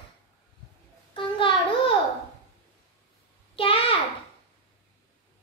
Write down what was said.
Kangaroo, cat.